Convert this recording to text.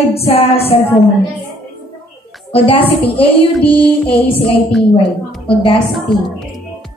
Sa cellphone. Audacity. Audacity. Audacity.